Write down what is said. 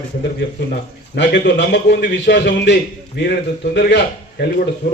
సందర్భంగా చెప్తున్నా. నాకెంతో నమ్మకం ఉంది, విశ్వాసం ఉంది. వీలైనంత తొందరగా కలిగొండ.